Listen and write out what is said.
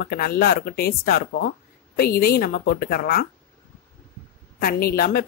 நமக்கு நல்லா இருக்கும், டேஸ்ட்டாக இருக்கும். இப்போ இதையும் நம்ம போட்டுக்கரலாம். தண்ணி இல்லாமல்.